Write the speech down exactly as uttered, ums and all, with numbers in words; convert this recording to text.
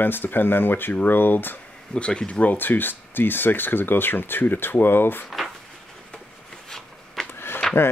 Depending on what you rolled. Looks like you rolled two d six because it goes from two to twelve. All right.